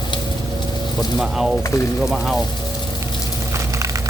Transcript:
คนมาเอาฟืนก็มาเอา